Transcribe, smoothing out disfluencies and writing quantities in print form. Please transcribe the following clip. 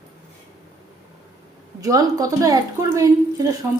জল কতটা অ্যাড করবেন সেটা।